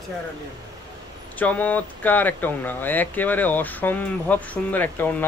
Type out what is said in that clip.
চমৎকার একটা ওড়না, একেবারে অসম্ভব সুন্দর একটা ওড়না।